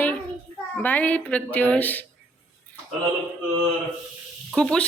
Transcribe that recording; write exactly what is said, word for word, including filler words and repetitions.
Bye Pratyush. चला लवकर. खूप.